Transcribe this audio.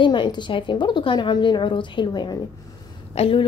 زي ما أنتم شايفين برضو كانوا عاملين عروض حلوة يعني. اللولو.